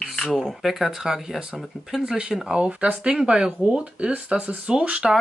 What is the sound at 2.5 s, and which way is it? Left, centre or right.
Speech, right.